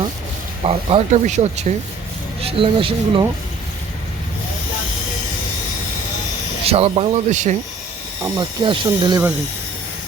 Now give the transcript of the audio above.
আর আরেকটা বিষয় হচ্ছে, সেলাই মেশিনগুলো সারা বাংলাদেশে আমরা cash on delivery.